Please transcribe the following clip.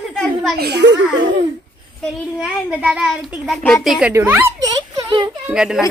பாக்குறியா? சரி விடுங்க, இந்த தடை ரித்திக் தான். ரித்திக் கட்டி விடுங்க. இங்காட்டு நான்.